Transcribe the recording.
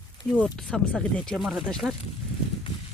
Yoğurtlu samırsak edeceğim arkadaşlar.